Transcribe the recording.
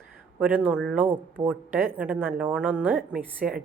ഒരു നുള്ളു ഉപ്പിട്ട് ഇങ്ങോട്ട് നല്ലോണം ഒന്ന് മിക്സി.